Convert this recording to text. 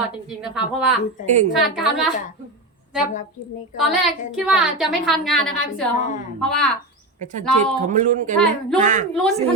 จริง ๆนะคะ เพราะว่า เก่ง คาดการณ์ว่า แบบ สำหรับคลิปนี้ก็ ตอนแรกคิดว่าจะไม่ทันงานนะคะพี่เสือเพราะว่า กระชั้นชิดเขามาลุ้นกัน ใช่ นะ ลุ้นลุ้น